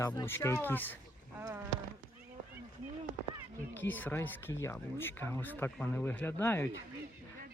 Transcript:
Яблучка якісь. Якісь райські яблучка. Ось так вони виглядають.